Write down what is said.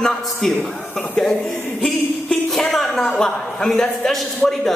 not steal, okay? He cannot not lie. I mean, that's just what he does.